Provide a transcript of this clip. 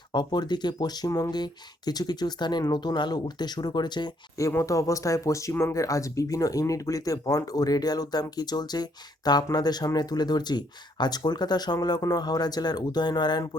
অপরদিকে পশ্চিমবঙ্গে কিছু কিছু স্থানে নতুন আলু উঠতে শুরু করেছে। এমতো অবস্থায় পশ্চিমবঙ্গের আজ বিভিন্ন ইউনিটগুলিতে বন্ড ও রেডি আলুর দাম কী চলছে তা আপনাদের সামনে তুলে ধরছি। আজ কলকাতা সংলগ্ন হাওড়া জেলার উদয়নারায়ণপুর।